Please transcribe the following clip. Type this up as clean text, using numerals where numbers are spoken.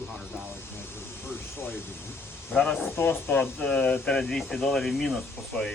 $200 an acre per soybean. Зараз 100-200 доларів мінус по сої.